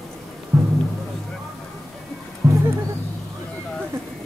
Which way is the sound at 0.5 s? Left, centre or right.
Right.